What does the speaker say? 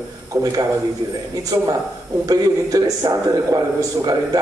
come Cava dei Tirreni. Insomma, un periodo interessante nel quale questo calendario